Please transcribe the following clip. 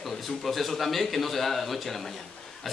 Es un proceso también que no se da de la noche a la mañana.